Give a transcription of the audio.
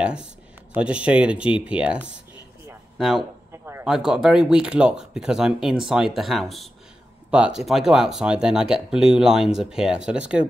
So I'll just show you the GPS. Now, I've got a very weak lock because I'm inside the house. But if I go outside, then I get blue lines appear. So let's go.